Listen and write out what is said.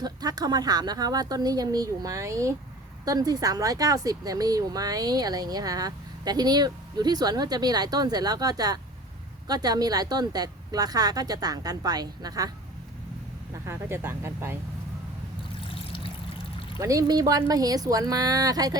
ทักเข้ามาถามนะคะ ว่าต้นนี้ยังมีอยู่ไหม ต้นที่390เนี่ยมีอยู่ไหมอะไรอย่างเงี้ยค่ะแต่ทีนี้อยู่ที่สวนก็จะมีหลายต้นเสร็จแล้วก็ จะมีหลายต้นแต่ราคาก็จะต่างกันไปนะคะ ราคาก็จะต่างกันไป วันนี้มีบอลมาเหสวนมาใครเคย